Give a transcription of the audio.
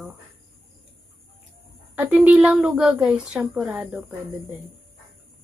At hindi lang lugaw guys, champurado pwede din.